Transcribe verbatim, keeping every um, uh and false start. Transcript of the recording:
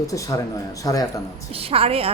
হচ্ছে সাড়ে নয়, সাড়ে আট আনা আছে। সাড়ে।